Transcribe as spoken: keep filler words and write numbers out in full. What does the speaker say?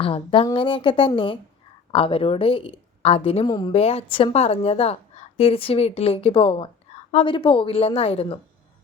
അതങ്ങനെയൊക്കെ തന്നെ. അവരോട് അതിനു മുമ്പേ അച്ഛൻ പറഞ്ഞതാ തിരിച്ച് വീട്ടിലേക്ക് പോവാൻ. അവർ പോവില്ലെന്നായിരുന്നു.